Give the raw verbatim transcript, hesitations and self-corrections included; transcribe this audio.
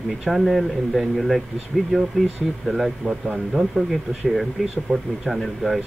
My channel and then you like this video, please hit the like button. Don't forget to share and please support my channel, guys.